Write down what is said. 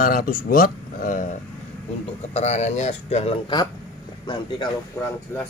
500 watt. Untuk keterangannya sudah lengkap. Nanti kalau kurang jelas.